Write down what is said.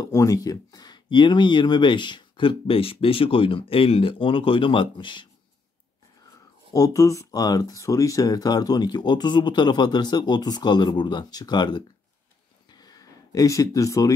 12. 20, 25, 45, 5'i koydum 50, 10'u koydum 60. 30 artı soru işareti artı 12. 30'u bu tarafa atarsak 30 kalır buradan. Çıkardık. Eşittir soru.